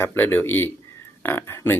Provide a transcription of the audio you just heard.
ครับ แล้วเดี๋ยวอีก 1